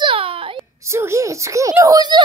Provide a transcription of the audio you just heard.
It's okay, it's okay. No, it's